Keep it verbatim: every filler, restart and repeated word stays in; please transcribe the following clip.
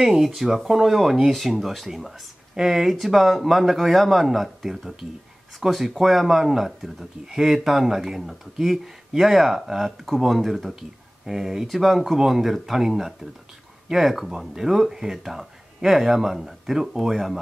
弦いちはこのように振動しています。えー、一番真ん中が山になっている時、少し小山になっている時、平坦な弦の時、ややくぼんでる時、えー、一番くぼんでる谷になっている時、ややくぼんでる平坦、やや山になってる大山。